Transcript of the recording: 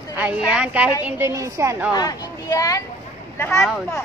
Ayan, kahit Indonesian, oh. Indian, lahat po.